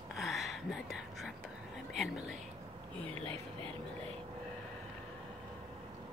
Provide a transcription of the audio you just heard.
I'm not Donald Trump. I'm Animale. You're the life of Animale.